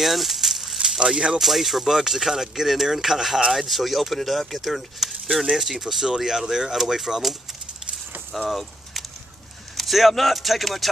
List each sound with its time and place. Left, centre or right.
0.0 s a sound: centre
0.8 s speech: centre
1.4 s speech: centre
8.5 s keys jangling: centre
9.8 s speech: centre